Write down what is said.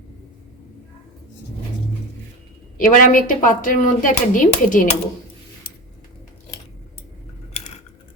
এবার আমি একটা পাত্রের মধ্যে একটা ডিম ফেটিয়ে নেব।